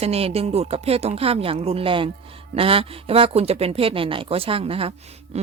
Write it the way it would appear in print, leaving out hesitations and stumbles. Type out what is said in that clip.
สน่ห์ดึงดูดกับเพศตรงข้ามอย่างรุนแรงนะคะไม่ว่าคุณจะเป็นเพศไหนๆก็ช่างนะคะ